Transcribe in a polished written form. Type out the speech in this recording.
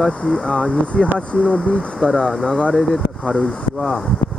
西端のビーチから流れ出た軽石は、